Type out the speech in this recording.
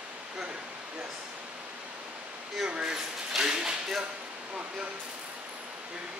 Good. Yes. Heel, Raise. Heel. Come on, heel. Heel.